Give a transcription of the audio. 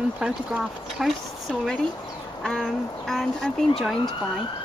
Photographed posts already, and I've been joined by